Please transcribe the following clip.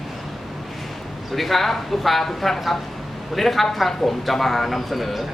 สวัสดีครับลูกค้าทุกท่านครับ วันนี้นะครับทางผมจะมานำเสนอ